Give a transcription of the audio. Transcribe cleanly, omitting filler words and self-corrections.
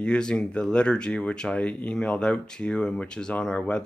Using the liturgy, which I emailed out to you and which is on our website.